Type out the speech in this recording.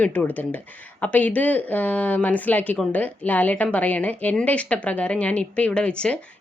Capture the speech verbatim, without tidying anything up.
ഇട്ട് കൊടുത്തിട്ടുണ്ട്. അപ്പോൾ ഇത് മനസ്സിലാക്കിക്കൊണ്ട് ലാലേട്ടൻ പറയാണ്, എന്റെ ഇഷ്ടപ്രകാരം ഞാൻ ഇപ്പം ഇവിടെ വെച്ച്.